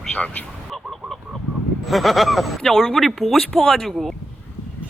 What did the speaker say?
그냥 얼굴이 보고 싶어가지고.